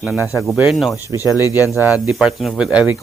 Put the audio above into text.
Na nasa gobyerno, especially diyan sa Department of Agriculture.